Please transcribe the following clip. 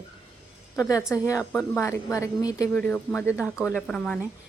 तर त्याचं हे आपण बारीक बारीक मी इथे व्हिडिओमध्ये दाखवल्याप्रमाणे.